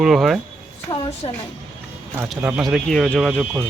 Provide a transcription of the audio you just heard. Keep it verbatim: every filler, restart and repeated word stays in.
বুড়ো হয়? সমস্যা নাই। আচ্ছা, তো আপনার সাথে কীভাবে যোগাযোগ করবে?